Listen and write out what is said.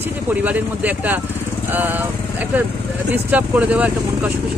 যে পরিবারের মধ্যে একটা ডিস্টার্ব করে দেওয়া, একটা মন কষাকষি।